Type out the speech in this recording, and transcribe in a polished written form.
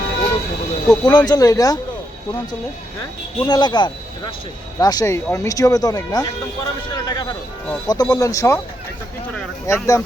কোন অঞ্চলে এটা? কোন অঞ্চলে? কোন এলাকার? রাজশাহী। আর মিষ্টি হবে তো অনেক না? একদম কড়া মিষ্টি, টাকা ফেরত। ও, কত বললেন শ? একদম 300 টাকা। একদম।